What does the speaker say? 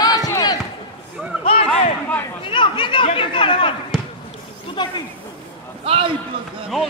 Hai, bă!